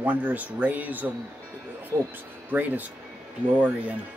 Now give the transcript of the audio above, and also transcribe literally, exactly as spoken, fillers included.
Wondrous rays of hope's greatest glory and